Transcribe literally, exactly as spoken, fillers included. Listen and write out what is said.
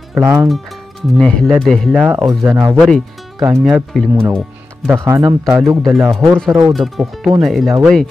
پړانګ، نهله دهله او ځناورې کامیاب فلمونه وو. د خانم تعلق د لاهور سره او د پښتو نه علاوه.